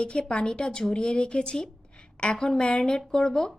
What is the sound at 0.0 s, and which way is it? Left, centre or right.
Speech, left.